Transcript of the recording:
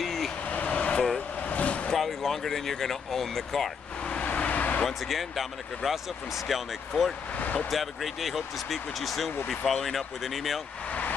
For probably longer than you're going to own the car. Once again, Dominic LoGrasso from Skalnek Ford. Hope to have a great day. Hope to speak with you soon. We'll be following up with an email.